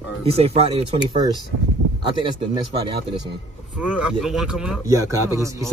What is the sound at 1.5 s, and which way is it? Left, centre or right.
Speech, right.